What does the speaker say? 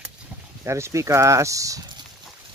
Dari Spikas.